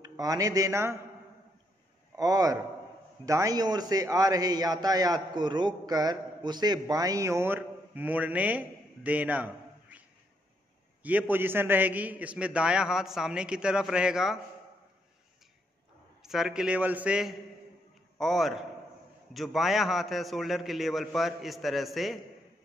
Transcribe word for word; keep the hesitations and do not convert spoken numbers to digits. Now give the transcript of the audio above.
आने देना और दाईं ओर से आ रहे यातायात को रोककर उसे बाईं ओर मुड़ने देना। ये पोजीशन रहेगी। इसमें दायां हाथ सामने की तरफ रहेगा सर के लेवल से और जो बायां हाथ है शोल्डर के लेवल पर इस तरह से।